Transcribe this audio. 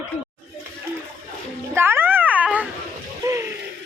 দাঁড়া।